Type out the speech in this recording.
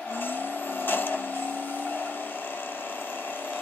(no speech)